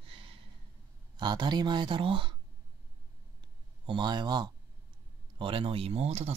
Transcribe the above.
当たり前だろ。お前は、俺の妹だ。